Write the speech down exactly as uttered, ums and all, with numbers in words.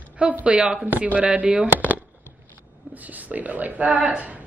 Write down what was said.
Hopefully y'all can see what I do. Let's just leave it like that.